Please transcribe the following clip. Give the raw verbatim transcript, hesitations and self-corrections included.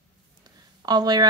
All the way around.